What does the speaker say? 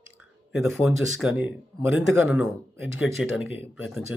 లేదా ఫోన్ చేసి కానీ మరింతగా నన్ను ఎడ్యుకేట్ చేయడానికి ప్రయత్నం చేస్తాను.